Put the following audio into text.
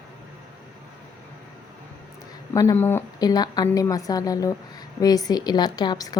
మనము ఇలా అన్ని మసాలాలు వేసి ఇలా క్యాప్సికమ్.